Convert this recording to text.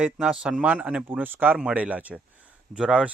સહિતના સન્માન અને પુરસ્કાર મળેલા છે. જોરાવર.